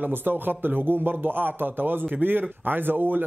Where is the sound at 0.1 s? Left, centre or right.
Right.